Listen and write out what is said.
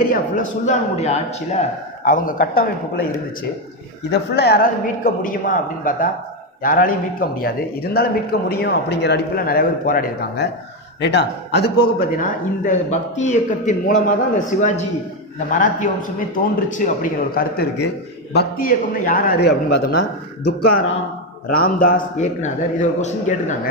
Area ஃபுல்லாக சுல்தானுடைய ஆட்சியில் அவங்க கட்டமைப்புக்குள்ளே இருந்துச்சு. இதை ஃபுல்லாக யாராவது மீட்க முடியுமா அப்படின்னு பார்த்தா யாராலையும் மீட்க முடியாது. இருந்தாலும் மீட்க முடியும் அப்படிங்கிற அடிப்படையில் நிறைய பேர் போராடி இருக்காங்க. ரைட்டா? அது போக பார்த்தீங்கன்னா இந்த பக்தி இயக்கத்தின் மூலமாக தான் இந்த சிவாஜி இந்த மராத்திய வம்சமே தோன்றுச்சு அப்படிங்கிற ஒரு கருத்து இருக்குது. பக்தி இயக்கம்னா யார் யார் அப்படின்னு பார்த்தோம்னா துக்காராம், ராம்தாஸ், ஏக்நாதர். இது ஒரு கொஸ்டின் கேட்டிருக்காங்க.